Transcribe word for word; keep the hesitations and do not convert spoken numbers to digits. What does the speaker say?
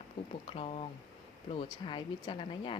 ผู้ปกครอง โปรดใช้วิจารณญาณ